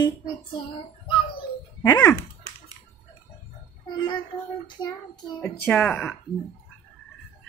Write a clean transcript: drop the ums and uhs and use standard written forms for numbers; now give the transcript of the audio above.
है ना? अच्छा।